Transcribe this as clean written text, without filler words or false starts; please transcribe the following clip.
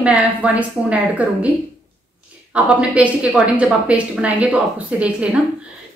मैं 1 spoon add करूंगी। आप अपने पेस्ट के अकॉर्डिंग जब आप पेस्ट बनाएंगे तो आप उससे देख लेना।